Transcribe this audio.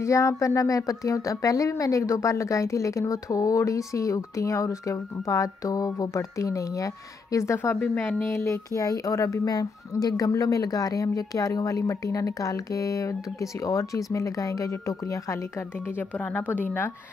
यहाँ पर ना मैं पत्तियाँ पहले भी मैंने एक दो बार लगाई थी, लेकिन वो थोड़ी सी उगती हैं और उसके बाद तो वो बढ़ती ही नहीं है। इस दफ़ा भी मैंने लेके आई और अभी मैं ये गमलों में लगा रहे हैं हम, ये क्यारियों वाली मिट्टी ना निकाल के किसी और चीज़ में लगाएंगे, जो टोकरियाँ खाली कर देंगे। जब पुराना पुदीना।